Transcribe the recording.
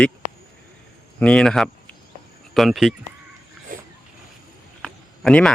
นี่นะครับ ต้นพริก อันนี้หมา